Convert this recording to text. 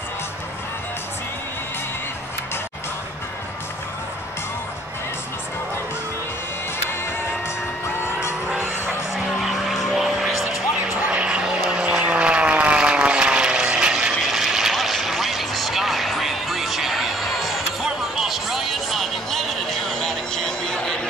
He's the 2024 champion, plus the reigning Sky Grand Prix champion, the former Australian Unlimited Aerobatic champion.